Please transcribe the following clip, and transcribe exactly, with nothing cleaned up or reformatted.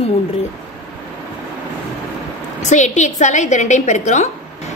மூன்று. ஸோ எட்டு எக்ஸால இது ரெண்டையும் பெருக்கிறோம்.